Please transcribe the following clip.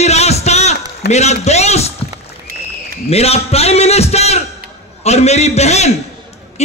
रास्ता मेरा दोस्त, मेरा प्राइम मिनिस्टर और मेरी बहन।